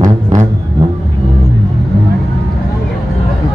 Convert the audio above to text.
(no speech)